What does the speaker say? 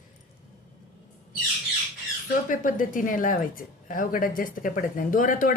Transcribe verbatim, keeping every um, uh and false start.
सोप्या पद्धतीने लावायचं, अवघडात जास्त काय पडत नाही. दोरा तोडा.